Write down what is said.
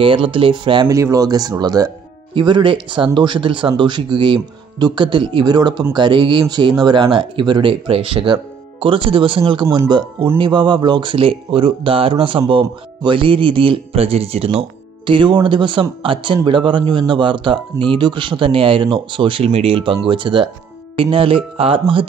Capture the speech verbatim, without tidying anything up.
കേരളത്തിലെ ഫാമിലി വ്ളോഗേഴ്സിനുള്ളത്. ഇവരുടെ സന്തോഷത്തിൽ സന്തോഷിക്കുകയും ദുഃഖത്തിൽ ഇവരോടൊപ്പം കരയുകയും ചെയ്യുന്നവരാണ് ഇവരുടെ പ്രേക്ഷകർ. കുറച്ച് ദിവസങ്ങൾക്ക് മുൻപ് ഉണ്ണിവാവ വ്ളോഗ്സിലെ ഒരു ദാരുണ സംഭവം വലിയ രീതിയിൽ പ്രചരിച്ചിരുന്നു. തിരുവോണ ദിവസം അച്ഛൻ വിട പറഞ്ഞു എന്ന വാർത്ത നീതു കൃഷ്ണ തന്നെയായിരുന്നു സോഷ്യൽ മീഡിയയിൽ പങ്കുവച്ചത്. പിന്നാലെ ആത്മഹത്യ.